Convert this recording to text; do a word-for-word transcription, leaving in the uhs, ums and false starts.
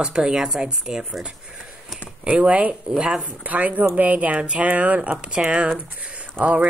Building outside Stanford. Anyway, you have Pinecone Bay downtown, uptown, all around.